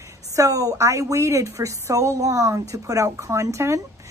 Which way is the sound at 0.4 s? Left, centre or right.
Right.